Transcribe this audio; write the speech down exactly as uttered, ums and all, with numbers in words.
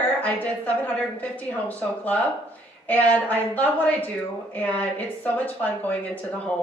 I did seven hundred fifty Home Show Club, and I love what I do, and it's so much fun going into the home.